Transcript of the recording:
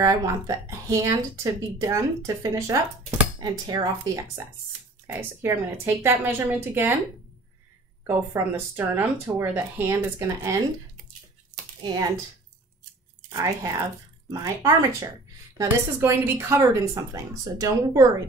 I want the hand to be done to finish up and tear off the excess. Okay, so here I'm going to take that measurement again, go from the sternum to where the hand is going to end, and I have my armature. Now this is going to be covered in something, so don't worry.